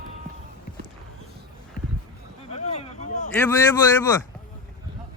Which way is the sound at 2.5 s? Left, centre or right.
Left.